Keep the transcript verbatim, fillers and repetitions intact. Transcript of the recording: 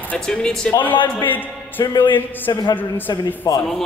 At two million seven. Online bid, two million seven hundred seventy-five.